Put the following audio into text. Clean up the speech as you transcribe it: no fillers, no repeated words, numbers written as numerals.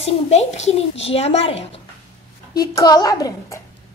Assim, bem pequenininho de amarelo. E cola branca.